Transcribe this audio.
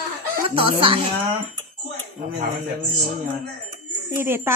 มาต่อสาย นี่เดตา